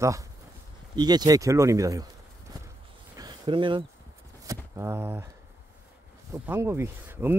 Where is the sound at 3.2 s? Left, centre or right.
Centre.